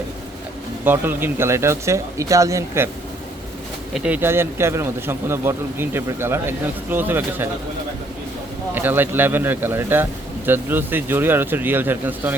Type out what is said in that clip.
Bottle green colour, এটা হচ্ছে Italian crap, এটা ইটালিয়ান ক্র্যাপের মধ্যে সম্পূর্ণ বটল গ্রিন টাইপের কালার, একদম এক্সক্লুসিভ একটা শাড়ি। এটা light lavender colour, এটা জারদৌসি জরি আর হচ্ছে রিয়েল ঝাড়খান্ড স্টোন।